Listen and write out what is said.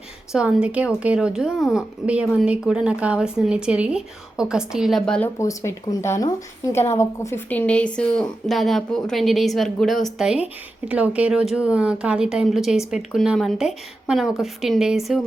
So అందుకే ఒకే రోజు బియ్యం అన్నీ కూడా నాకు కావాల్సినన్ని చెరిగి ఒక స్టీల్ డబ్బాలో పోసి పెట్టుకుంటాను. ఇంకా నా ఒక 15 డేస్, దాదాపు 20 డేస్ వరకు కూడా వస్తాయి. ఇట్లా ఒకే రోజు ఖాళీ టైంలో చేసి పెట్టుకున్నామంటే మనం ఒక 15 డేస్.